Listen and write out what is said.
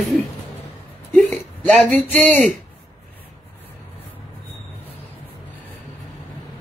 La Viti.